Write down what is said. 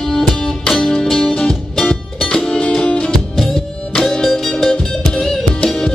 (no speech)